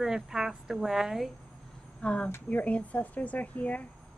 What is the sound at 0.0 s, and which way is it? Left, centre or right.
A woman's voice, centre.